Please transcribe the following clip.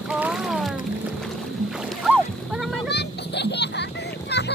Oh. Oh, parang may.